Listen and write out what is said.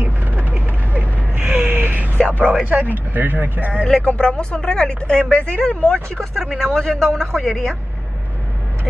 Se aprovecha de mí. Le compramos un regalito. En vez de ir al mall, chicos, terminamos yendo a una joyería.